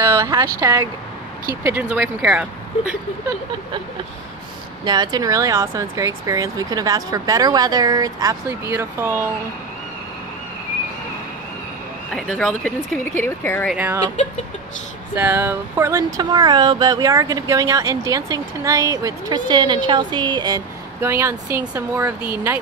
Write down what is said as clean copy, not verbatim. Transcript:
So hashtag keep pigeons away from Kara. No, it's been really awesome. It's a great experience. We couldn't have asked for better weather. It's absolutely beautiful. All right, those are all the pigeons communicating with Kara right now. So Portland tomorrow, but we are going to be going out and dancing tonight with Tristan and Chelsea and going out and seeing some more of the night.